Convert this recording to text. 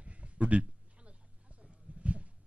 U dhiib.